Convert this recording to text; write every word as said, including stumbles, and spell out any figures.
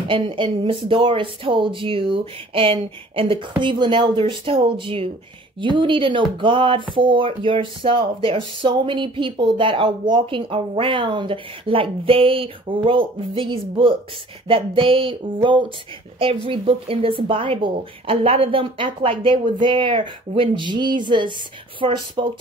And, and Miss Doris told you, and, and the Cleveland elders told you. You need to know God for yourself. There are so many people that are walking around like they wrote these books, that they wrote every book in this Bible. A lot of them act like they were there when Jesus first spoke.